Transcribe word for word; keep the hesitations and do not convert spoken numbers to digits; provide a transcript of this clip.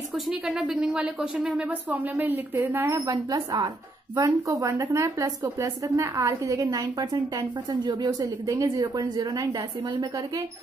कुछ नहीं करना, बिगनिंग वाले क्वेश्चन में हमें बस फॉर्मूले में लिख देना है one plus are. One को वन रखना है, प्लस को प्लस रखना है, आर की जगह nine percent ten percent जो भी है उसे लिख देंगे zero point zero nine decimal में करके।